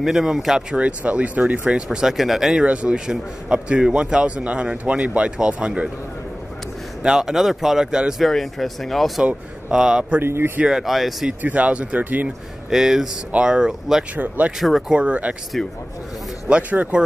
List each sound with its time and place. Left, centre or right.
0.0 s speech: centre
2.6 s a man's voice: centre
7.0 s speech: centre
8.2 s speech: centre
9.2 s speech: centre
10.2 s speech: right
10.6 s speech: centre
11.4 s a man's voice: right
12.6 s speech: centre
14.1 s a man's voice: right
15.5 s speech: centre
16.4 s speech: right